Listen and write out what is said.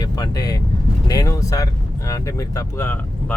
చెప్పంటే నేను సార్ అంటే మీరు తప్పుగా.